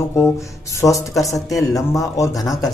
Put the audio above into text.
को स्वस्थ कर सकते हैं, लंबा और घना कर।